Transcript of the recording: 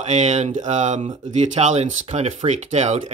And the Italians kind of freaked out.